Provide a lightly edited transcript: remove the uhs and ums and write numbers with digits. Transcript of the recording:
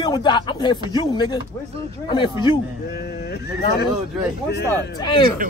With that. I'm here for you, nigga. Where's Lil Dre? I'm here for you. Lil Dre. Damn.